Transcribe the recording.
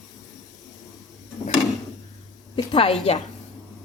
พริกไทยจ้ะ